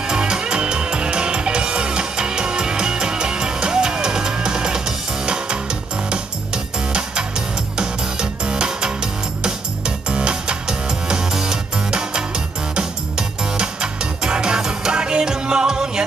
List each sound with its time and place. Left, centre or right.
0.0 s music: centre
13.6 s music: centre